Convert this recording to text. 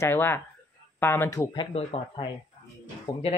ใจว่า ปลามันถูกแพ็คโดยปลอดภัย ผมจะได้